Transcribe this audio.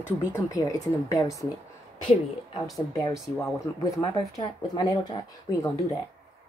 To be compared. It's an embarrassment. Period. I'll just embarrass you all with my birth chart, with my natal chart. We ain't gonna do that.